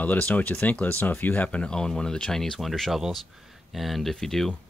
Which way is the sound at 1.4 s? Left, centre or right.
Centre.